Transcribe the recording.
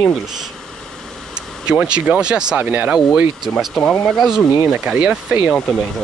Cilindros. Que o antigão já sabe, né? Era 8, mas tomava uma gasolina, cara. E era feião também.